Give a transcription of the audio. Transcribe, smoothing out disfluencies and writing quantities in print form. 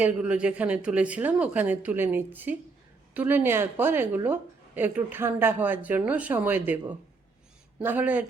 এগুলো যেখানে তুলেছিলাম ওখানে তুলে নিচ্ছি। তুলে নেওয়ার পর এগুলো একটু ঠান্ডা হওয়ার জন্য সময় দেব, নাহলে।